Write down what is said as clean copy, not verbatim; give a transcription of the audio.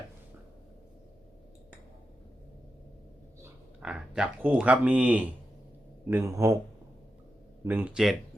จับคู่ครับมี 16 17